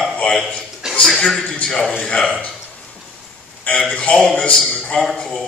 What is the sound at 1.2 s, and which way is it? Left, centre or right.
A man's voice, centre.